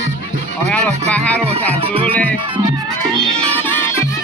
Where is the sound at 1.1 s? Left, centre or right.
Centre.